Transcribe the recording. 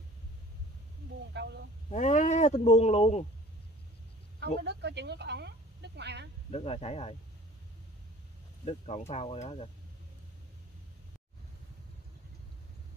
Buông câu luôn. À, tính buông luôn. Ông nó đứt coi chừng nó còn đứt ngoài hả? Đứt rồi, xảy rồi. Đứt còn phao rồi đó kìa.